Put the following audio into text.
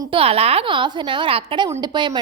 అలాగా half an hour అక్కడే ఉండిపోయామండి.